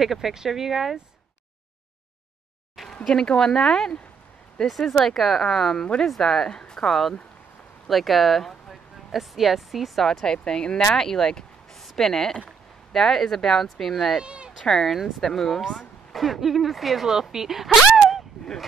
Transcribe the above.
Take a picture of you guys. You going to go on that? This is like a what is that called? Like a seesaw type thing. And that you spin it. That is a balance beam that turns, that moves. You can just see his little feet. Hi!